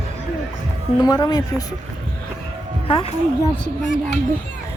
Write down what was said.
Numara mı yapıyorsun? Ha? Ay, gerçekten geldi.